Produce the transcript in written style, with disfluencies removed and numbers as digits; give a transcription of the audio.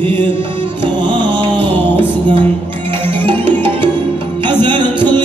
Havosidan hazar.